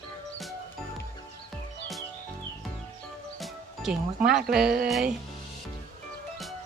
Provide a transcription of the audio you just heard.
เก่งมาก ๆ เลย